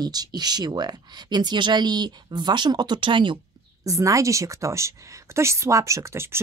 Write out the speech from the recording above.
Ich siły. Więc jeżeli w waszym otoczeniu znajdzie się ktoś słabszy, ktoś